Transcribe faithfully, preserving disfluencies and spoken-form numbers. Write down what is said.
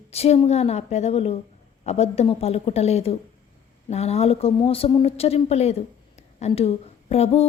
నిశ్చయముగా నా పెదవులు అబద్ధము పలుకుటలేదు, నా నాలుక మోసము నుచ్చరింపలేదు అంటూ ప్రభు.